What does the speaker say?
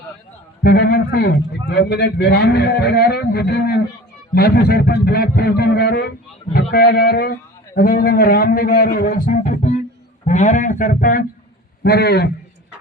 పెద్ద మనిషి రాములు గారు, మాజీ సర్పంచ్, బ్లాక్ ప్రెసిడెంట్ గారు బుక్కయ్య గారు, అదేవిధంగా రాములు గారు వైస్ ఎంపీపీ, నారాయణ సర్పంచ్, మరి.